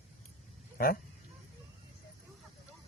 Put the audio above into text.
হ্যাঁ।